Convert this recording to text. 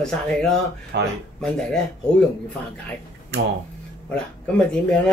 殺氣咯。係。嗱，問題咧好容易化解。好啦，咁啊點樣咧？